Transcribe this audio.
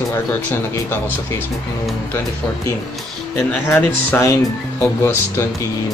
Artworks na nakita ko sa Facebook noong 2014. And I had it signed August 20.